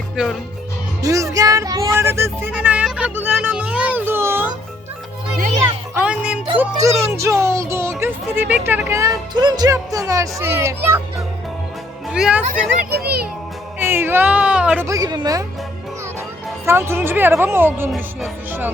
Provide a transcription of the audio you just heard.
Bekliyorum. Rüzgar, bu arada senin ayakkabılarına ne oldu? Annem turuncu oldu. Gösteriyi beklerken turuncu yaptın her şeyi. Yaptım. Rüya senin... Gibi. Eyvah, araba gibi mi? Sen turuncu bir araba mı olduğunu düşünüyorsun şu an?